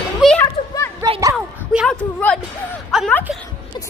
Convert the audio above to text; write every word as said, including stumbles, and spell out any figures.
We have to run right now. We have to run. I'm not gonna. It's